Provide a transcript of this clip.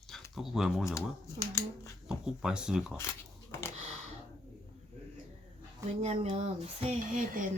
떡국 왜 먹냐고요? 떡국 맛있으니까. 왜냐면 새해.